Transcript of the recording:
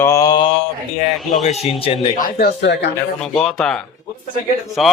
সব এক লগে শিনচেন দেখি, এটা কোনো কথা। সব।